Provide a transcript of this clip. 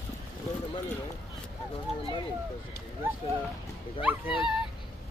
Pay the money, man. I don't have the money because yesterday the guy came.